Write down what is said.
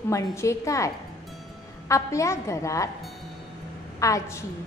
म्हणजे काय? आपल्या घरात आजी.